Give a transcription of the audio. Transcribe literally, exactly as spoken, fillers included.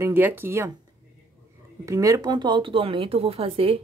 Prender aqui, ó. O primeiro ponto alto do aumento, eu vou fazer.